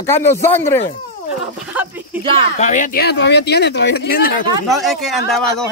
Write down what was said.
Sacando sangre. Papi. Ya. Todavía tiene, todavía tiene, todavía tiene. No, es que andaba dos.